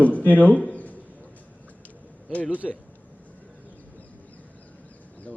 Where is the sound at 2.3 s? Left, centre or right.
Left.